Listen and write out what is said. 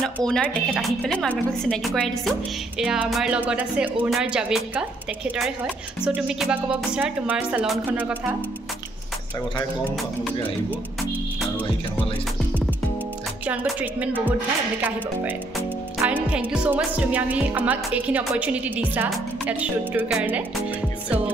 Owner তেখেত আহি পেলাই মই আপোনালোকক চিনাকি কৰাই দিছোঁ। এয়া আমাৰ লগত আছে অ'নাৰ জাভেদ কা, তেখেতৰে হয়। চ' তুমি কিবা ক'ব বিচাৰা তোমাৰ চেলনখনৰ কথা? এটা কথাই ক'ম, আপোনালোকে আহিব আৰু আহি কেনেকুৱা লাগিছে। তেওঁলোকৰ ট্ৰিটমেণ্ট বহুত ভাল, আপোনালোকে আহিব পাৰে। And thank you so much, তুমি আমাক এইখিনি অপৰচুনিটি দিছা ইয়াত শ্বুটটোৰ কাৰণে। চ'।